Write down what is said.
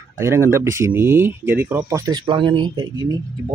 Akhirnya ngendap di sini, jadi keropos trisplangnya nih kayak gini, jebol.